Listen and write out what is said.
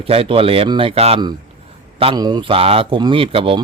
ใช้ตัวแหลมในการ ตั้งองศาคมมีดครับผม